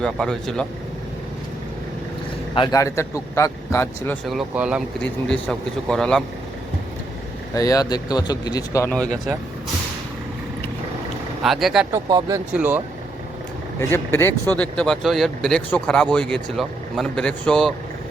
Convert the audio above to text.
ব্যাপার হয়েছিল। আর গাড়িতে টুকটাক কাজ ছিল, সেগুলো করালাম, গ্রিজ মিরিজ সব কিছু করালাম। এইয়া দেখতে পাচ্ছ গ্রিজ করানো হয়ে গেছে। আগেকার তো প্রবলেম ছিল, এই যে ব্রেক শো দেখতে পাচ্ছ, এর ব্রেক শো খারাপ হয়ে গিয়েছিল, মানে ব্রেক শো।